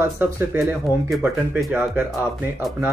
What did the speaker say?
सबसे पहले होम के बटन पे जाकर आपने अपना